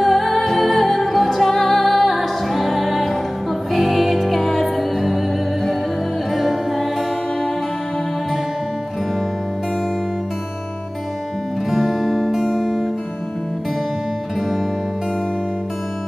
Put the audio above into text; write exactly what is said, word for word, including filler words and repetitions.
Bocsáss meg a vétkezőknek.